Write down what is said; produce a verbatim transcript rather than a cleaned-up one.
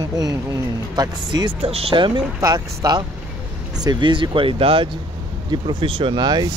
Um, um taxista, chame um táxi, tá? Serviço de qualidade, de profissionais.